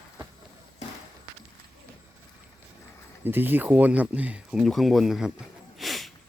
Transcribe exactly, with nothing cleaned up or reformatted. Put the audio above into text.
นี่ที่ขี้โคลนครับนี่ผมอยู่ข้างบนนะครับ